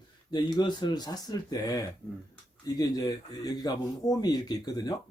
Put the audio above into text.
이제 이것을 샀을 때 이게 이제 여기가 보면 홈이 이렇게 있거든요.